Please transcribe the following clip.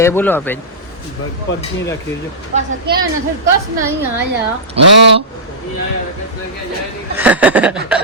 એ બોલો આપે. પગ ક્યાં રાખી જો. પાછા ક્યાં નથી કસ ના અહીંયા આયા. હા.